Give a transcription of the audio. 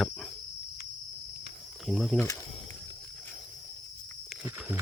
เห็นไหมพี่น้อง เห็ดเผิ้ง